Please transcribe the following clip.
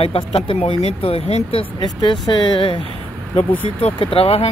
Hay bastante movimiento de gentes. Este es los busitos que trabajan.